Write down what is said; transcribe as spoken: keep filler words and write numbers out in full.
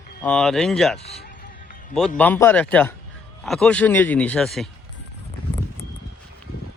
Ranger, বহুত bumper একটা আকর্ষণীয় জিনিস আছে।